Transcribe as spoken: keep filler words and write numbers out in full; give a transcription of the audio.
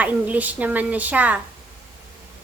English naman na siya.